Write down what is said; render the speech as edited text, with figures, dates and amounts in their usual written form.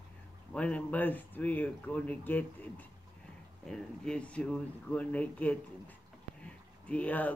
One of us three are going to get it. And just who's going to get it. The